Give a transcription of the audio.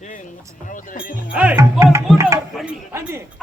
ஏய், ஒரு ஊர்ல ஒரு பண்ணி. பண்ணி.